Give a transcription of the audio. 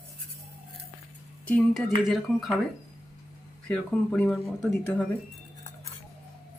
চিনিটা যে যেরকম খাবে সেরকম পরিমাণ মতো দিতে হবে।